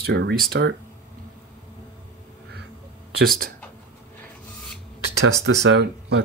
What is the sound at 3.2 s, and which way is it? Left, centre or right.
Speech, right.